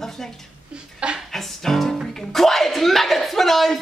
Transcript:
Of late has started wreaking quiet maggots when I'm